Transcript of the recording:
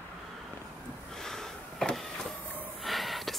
Das